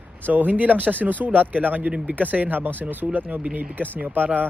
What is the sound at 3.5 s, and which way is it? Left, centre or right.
Speech, right.